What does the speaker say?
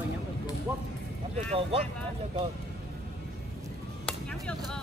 Nhắm vô Cường Quốc, nhắm vô Cường Quốc, nhắm vô Cường. Nhắm vô Cường.